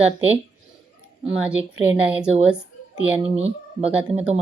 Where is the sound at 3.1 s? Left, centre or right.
Right.